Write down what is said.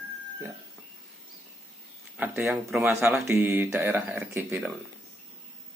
Ya. Ada yang bermasalah di daerah RGB, teman.